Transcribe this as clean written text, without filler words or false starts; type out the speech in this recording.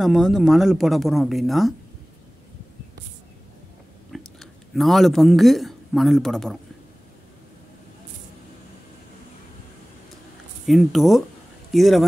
நம்ம வந்து மணல் போட போகிறோம் அப்படின்னா 4 பங்கு மணல் போட போகிறோம். இன்ட்டு இதில்.